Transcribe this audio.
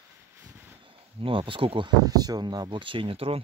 Ну а поскольку все на блокчейне Tron,